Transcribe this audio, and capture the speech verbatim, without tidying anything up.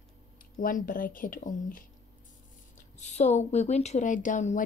One bracket only. So we're going to write down what.